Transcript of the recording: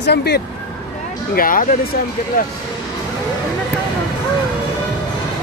Sampit? Nggak ada di Sampit lah.